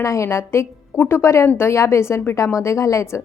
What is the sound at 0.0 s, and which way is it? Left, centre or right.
A woman's voice, left.